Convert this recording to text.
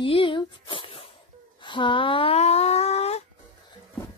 You. Ha.